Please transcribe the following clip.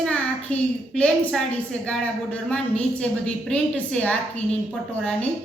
આખી પ્લેન સાડી છે ગાળા બોર્ડરમાં, નીચે બધી પ્રિન્ટ છે હાથીની ને પટોળાની.